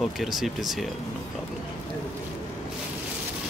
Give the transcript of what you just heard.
Okay, receipt is here, no problem.